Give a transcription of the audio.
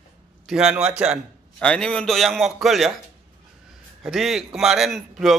Di anu aja. Nah, ini untuk yang mogol ya. Jadi kemarin